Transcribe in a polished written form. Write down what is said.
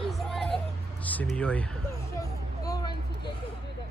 С семьей.